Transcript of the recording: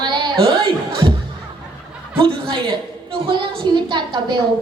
มาแล้ว เฮ้ย พูดถึงใครเนี่ย หนูคุยเรื่องชีวิตกันกับเบล